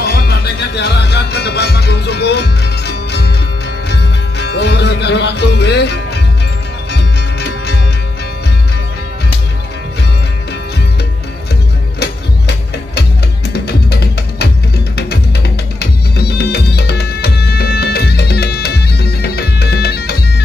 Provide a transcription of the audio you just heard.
Mohon bantengnya diarahkan ke depan panggung suku. Mempersingkat waktu, nggih.